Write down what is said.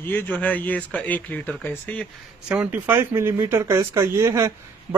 ये जो है ये इसका 1 लीटर का है, सही है। 75 मिलीमीटर का इसका ये है।